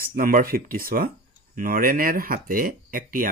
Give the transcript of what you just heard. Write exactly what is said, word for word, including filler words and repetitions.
Number fifty চোৱা, নৰেনের হাতে একটি।